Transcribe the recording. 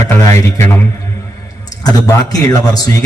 ായിരിക്കണം. അത് ബാക്കിയുള്ളവർ.